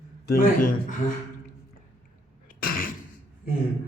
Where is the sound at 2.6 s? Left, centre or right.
Left.